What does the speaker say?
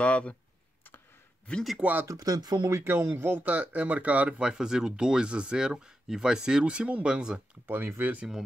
24, portanto, Famalicão volta a marcar, vai fazer o 2-0 e vai ser o Simão Banza. Podem ver, Simão.